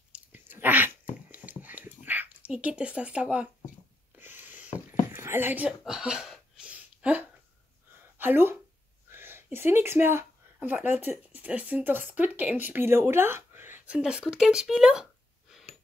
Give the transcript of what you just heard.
Ah. Wie geht es das aber? Leute. Hä? Hallo? Ich sehe nichts mehr. Aber Leute, das sind doch Squid Game Spiele, oder? Sind das Squid Game Spiele?